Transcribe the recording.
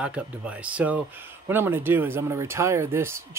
Backup device. So what I'm going to do is I'm going to retire this.